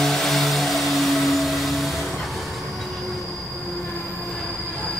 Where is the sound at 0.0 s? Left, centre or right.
Centre.